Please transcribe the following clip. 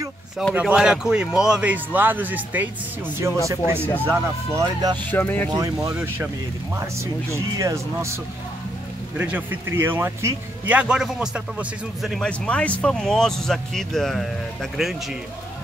Trabalha Salve, galera. Com imóveis lá nos States. Se um dia você precisar na Flórida, chamem aqui. Um imóvel, chame ele. Márcio Dias, nosso grande anfitrião aqui. E agora eu vou mostrar para vocês um dos animais mais famosos aqui da grande